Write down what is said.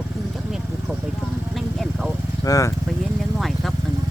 จักเม็ดกูเข้าไปในเฮียนเขา ไปเห็นเด็กน้อยครับอัน